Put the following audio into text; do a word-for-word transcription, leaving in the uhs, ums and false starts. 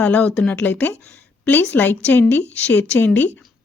Follow అవుతున్నట్లయితే please like చేయండి, share చేయండి.